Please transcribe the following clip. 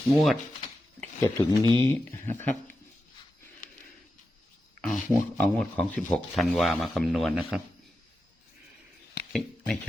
งวด ที่จะถึงนี้นะครับ เอางวดของ 16 ธันวามาคำนวณนะครับ ไม่ใช่